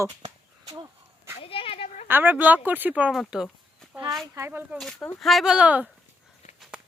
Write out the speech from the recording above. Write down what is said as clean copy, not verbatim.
আমরা ব্লগ করছি পরামত। High high বল প্রমত্ত। High বলো।